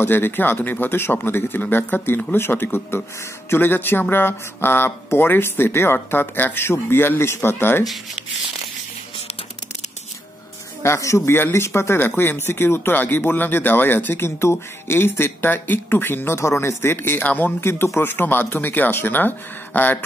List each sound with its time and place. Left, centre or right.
0.0 s speech: left
10.8 s speech: left
11.3 s speech: left
16.3 s speech: left
17.6 s speech: left